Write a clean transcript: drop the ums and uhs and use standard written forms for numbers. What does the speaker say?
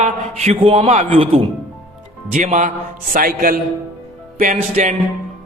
શીખવવામાં આવ્યું હતું, જેમાં cycle, pen stand.